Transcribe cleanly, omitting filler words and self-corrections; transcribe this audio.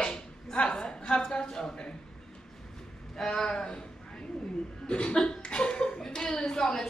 Hopscotch? Okay. You did this on the